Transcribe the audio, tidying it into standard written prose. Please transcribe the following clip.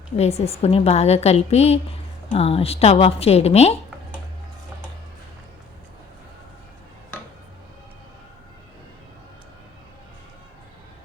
వేసేసుకుని బాగా కలిపి స్టవ్ ఆఫ్ చేయడమే.